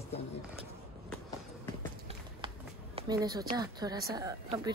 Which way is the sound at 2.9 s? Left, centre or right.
Centre.